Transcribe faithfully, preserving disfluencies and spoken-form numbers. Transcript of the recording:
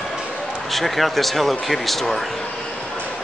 Check out this Hello Kitty store.